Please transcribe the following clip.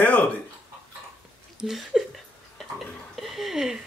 Held it.